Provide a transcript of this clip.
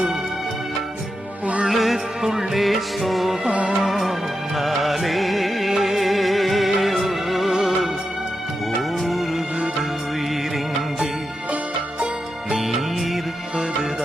உள்ளுக்குள்ளே சோகம் நாளே ஊருகுது உயிரிங்கே நீ இருப்பது.